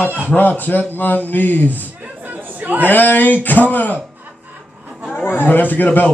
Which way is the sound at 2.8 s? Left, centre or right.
Left.